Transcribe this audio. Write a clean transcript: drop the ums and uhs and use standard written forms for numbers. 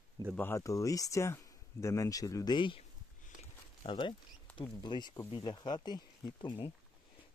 Де багато листя, де менше людей. Але тут близько біля хати, і тому.